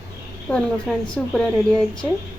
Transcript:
பாருங்கள் ஃப்ரெண்ட்ஸ், சூப்பராக ரெடி ஆயிடுச்சு.